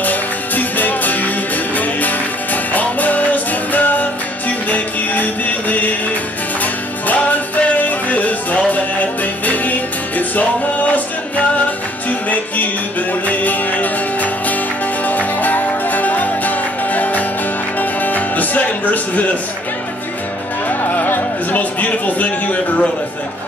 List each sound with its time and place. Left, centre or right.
0.0 s music: left
13.3 s music: left
20.6 s music: left